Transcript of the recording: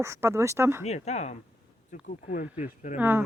Wpadłeś tam? Nie, tam. Tylko kułem też. A.